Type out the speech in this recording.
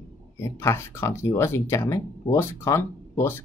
Past continuous យើងចាំហ៎ was.